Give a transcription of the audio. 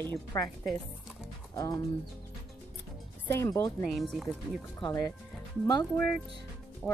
You practice saying both names. You could call it mugwort or